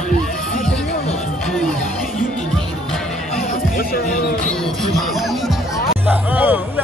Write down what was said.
What's your